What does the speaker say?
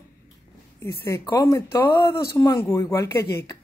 Y se come todo su mangú, igual que Jake.